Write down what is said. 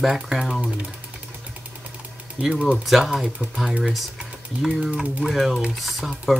Background. You will die, Papyrus. You will suffer.